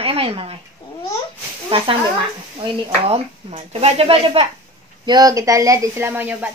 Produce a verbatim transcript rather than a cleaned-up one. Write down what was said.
Eh, main main. Ini. Pasang deh, Mak. Oh, ini Om. Coba coba coba. Yuk kita lihat di sila mau nyoba.